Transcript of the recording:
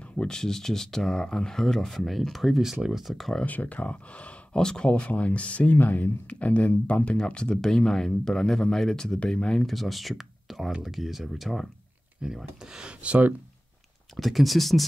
which is just unheard of for me. Previously with the Kyosho car, I was qualifying C main and then bumping up to the B main, but I never made it to the B main because I stripped idler gears every time. Anyway, so the consistency